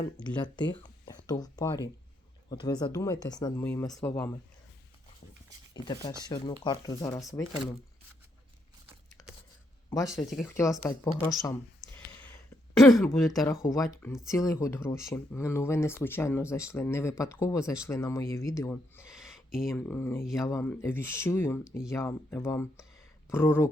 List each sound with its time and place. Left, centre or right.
0.3 s speech: centre
5.7 s speech: centre
9.2 s a sound: centre
9.9 s speech: centre
10.2 s speech: centre
10.8 s speech: centre
11.8 s a sound: centre
13.5 s speech: centre
19.0 s a sound: centre
19.7 s speech: centre